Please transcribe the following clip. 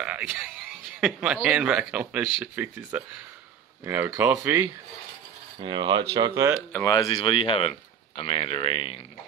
Give me my hand back. I want to pick this up. You have a coffee, you have a hot chocolate, and Lizzie's, what are you having? A mandarin.